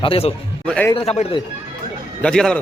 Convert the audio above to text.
তাড়াতাড়ি এসো। এইটা চাপো, এটাতে যা জিজ্ঞাসা করো।